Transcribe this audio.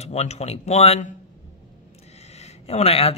121. And when I add